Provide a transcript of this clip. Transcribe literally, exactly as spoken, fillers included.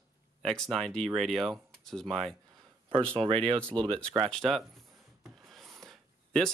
X nine D radio. This is my personal radio. It's a little bit scratched up. This